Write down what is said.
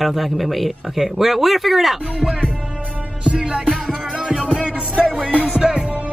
I don't think I can make my eat. Okay, we're going to figure it out. She like, I heard all your niggas stay where you stay.